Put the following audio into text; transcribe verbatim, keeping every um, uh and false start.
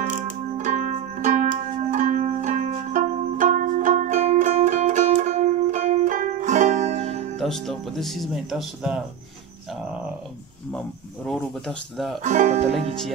تاسو ته په دې څیز باندې تاسو دا ورو ورو به تاسو ته دا پته لګي چې.